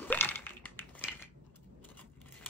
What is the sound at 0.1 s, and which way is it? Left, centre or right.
Crushing, centre.